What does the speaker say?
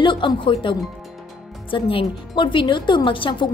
Lược Âm Khôi Tông. Rất nhanh, một vị nữ tử mặc trang phục.